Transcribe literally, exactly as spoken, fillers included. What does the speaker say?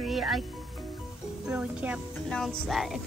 I really can't pronounce that.